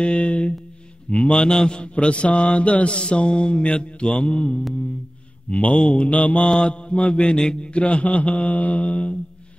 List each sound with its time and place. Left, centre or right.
0.0 s music: left
1.3 s mantra: centre; by 6.5 s left
6.5 s mantra: left
7.3 s a man's voice: centre
7.6 s mantra: left